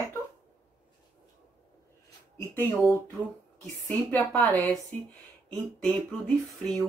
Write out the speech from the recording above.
E tem outro que sempre aparece em tempo de frio.